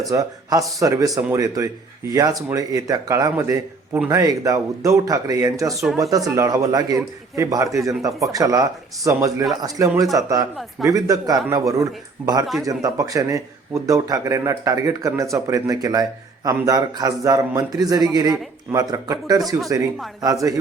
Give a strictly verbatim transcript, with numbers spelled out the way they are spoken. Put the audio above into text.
हा सर्वे समोर येतोय. याचमुळे येत्या काळामध्ये पुन्हा एकदा उद्धव ठाकरे यांच्यासोबतच लढावं लागेल हे भारतीय जनता पक्षाला समजलेलं असल्यामुळेच आता विविध कारणावरून भारतीय जनता पक्षाने उद्धव ठाकरे यांना टार्गेट करण्याचा प्रयत्न केला आहे. आमदार, खासदार, मंत्री जरी गेले, मात्र कट्टर शिवसैनिक आजही.